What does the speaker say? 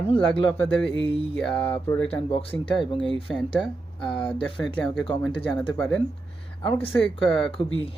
কেমন লাগলো আপনাদের এই প্রোডাক্ট আনবক্সিংটা এবং এই ফ্যানটা? ডেফিনেটলি আমাকে কমেন্টে জানাতে পারেন। আমার কাছে খুবই